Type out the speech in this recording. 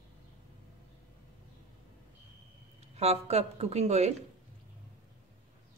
Half cup cooking oil.